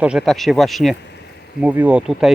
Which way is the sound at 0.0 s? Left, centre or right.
Centre.